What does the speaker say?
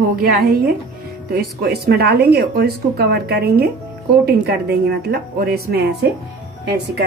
हो गया है ये, तो इसको इसमें डालेंगे और इसको कवर करेंगे, कोटिंग कर देंगे मतलब, और इसमें ऐसे ऐसे कर।